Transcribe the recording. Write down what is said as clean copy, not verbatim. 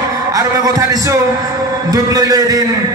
আৰু মই কথা দিছোঁ, দুধনৈলৈ এদিন।